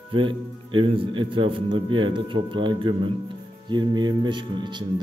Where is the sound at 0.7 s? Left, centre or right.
Right.